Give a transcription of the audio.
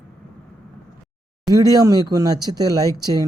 Video మీకు నచ్చితే like చేయండి.